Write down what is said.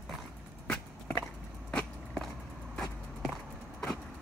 (no speech)